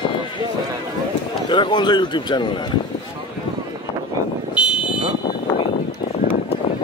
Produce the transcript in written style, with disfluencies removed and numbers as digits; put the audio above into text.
तेरा कौन सा यूट्यूब चैनल है?